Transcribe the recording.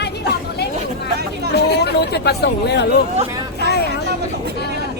พี่รอตัวเลขอยู่ค่ะ รู้จุดประสงค์เลยเหรอลูก ใช่ครับ